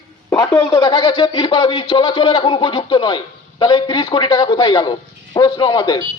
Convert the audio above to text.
ফাটল তো দেখা গেছে, তিলপাড়া ব্রিজ চলাচলের এখন উপযুক্ত নয়। তাহলে এই 30 কোটি টাকা কোথায় গেল? প্রশ্ন আমাদের।